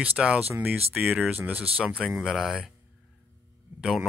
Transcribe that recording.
Styles in these theaters, and this is something that I don't